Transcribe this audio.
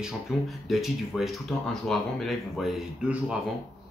Champions. D'habitude, ils voyagent tout le temps un jour avant, mais là, ils vont voyager 2 jours avant.